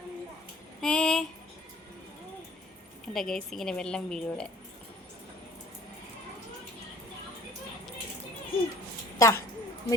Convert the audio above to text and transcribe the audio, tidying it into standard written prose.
കണ്ട ഗൈസ്, ഇങ്ങനെ വെള്ളം വീഴൂടെ. താ.